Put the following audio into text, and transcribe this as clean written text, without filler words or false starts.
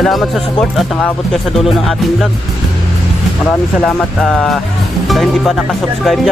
Salamat sa support at nakaabot kayo sa dulo ng ating vlog. Maraming salamat sa hindi pa nakasubscribe dyan.